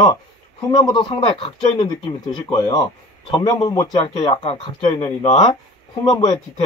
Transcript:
후면부도 상당히 각져 있는 느낌이 드실 거예요. 전면부 못지않게 약간 각져 있는 이러한 후면부의 디테일.